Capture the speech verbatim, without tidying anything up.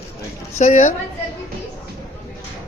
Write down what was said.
सही है।